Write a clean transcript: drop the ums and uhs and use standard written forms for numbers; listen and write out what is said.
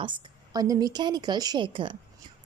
On a mechanical shaker.